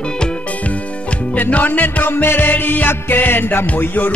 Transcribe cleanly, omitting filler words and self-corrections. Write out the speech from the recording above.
Ĩno nĩ ndũmĩrĩri ya kenda mũiyũru.